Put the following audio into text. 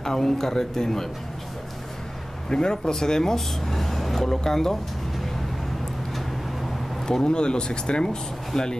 A un carrete nuevo. Primero procedemos colocando por uno de los extremos la línea.